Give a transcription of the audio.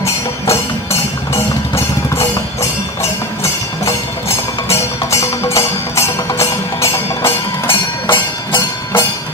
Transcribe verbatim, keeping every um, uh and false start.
(no speech)